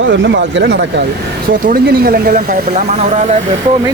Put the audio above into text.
ஒன்றும் வாழ்க்கையில் நடக்காது. ஸோ துணிஞ்சு நீங்கள் எங்கெல்லாம் பயப்படலாம். ஆனால் ஒரு ஆளை எப்போவுமே.